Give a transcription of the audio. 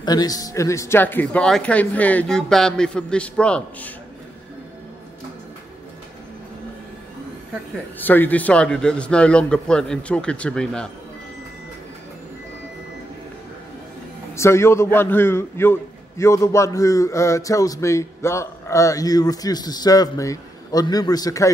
And it's Jackie, but I came here and you banned me from this branch. So you decided that there's no longer point in talking to me now. So you're the one who tells me that you refuse to serve me on numerous occasions.